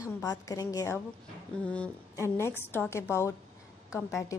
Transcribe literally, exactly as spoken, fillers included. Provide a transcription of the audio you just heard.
हम बात करेंगे अब and next talk about compatible.